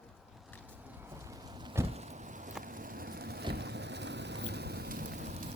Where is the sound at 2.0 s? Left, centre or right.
Right.